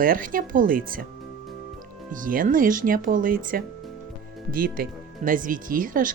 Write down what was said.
Верхня полиця, є нижня полиця. Діти, назвіть іграшки.